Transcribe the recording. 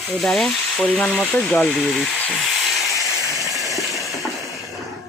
এবারে পরিমাণ মতো জল দিয়ে দিচ্ছি।